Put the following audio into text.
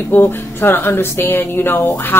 People trying to understand, you know, how.